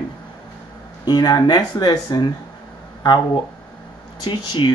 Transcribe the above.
In our next lesson, I will teach you.